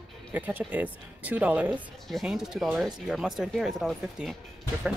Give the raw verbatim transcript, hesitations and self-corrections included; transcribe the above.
Your ketchup is two dollars. Your Heinz is two dollars. Your mustard here is a dollar fifty. Your French